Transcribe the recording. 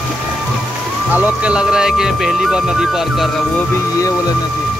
आलोक के लग रहा है कि पहली बार नदी पार कर रहा है, वो भी ये वाला नदी।